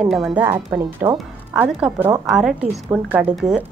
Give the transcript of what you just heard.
எண்ணெய் வந்து ஆட் பண்ணிக்கிட்டோம். அதுக்கப்புறம் அரை டீஸ்பூன் கடுகு.